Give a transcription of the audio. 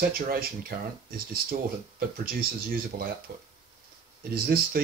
Saturation current is distorted but produces usable output. It is this